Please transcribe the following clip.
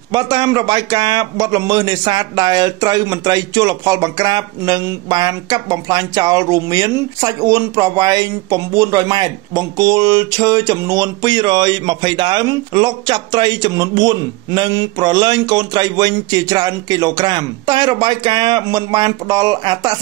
បើតាមរបាយការណ៍បទល្មើសនេសាទដែលត្រូវមន្ត្រីជលផលបង្ក្រាបនិងបានកាប់បំផ្លាញចោលរួមមានសាច់អួនប្រវែង900ម៉ែត្របង្គោលឈើចំនួន220ដើមលុកចាប់ត្រីចំនួន4និងប្រឡែងកូនត្រីវិញជាច្រើនគីឡូក្រាមតែរបាយការណ៍មិនបានផ្ដល់អត្ត។